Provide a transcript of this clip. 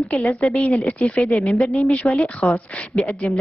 يمكن للزباين الاستفادة من برنامج ولاء خاص بيقدم.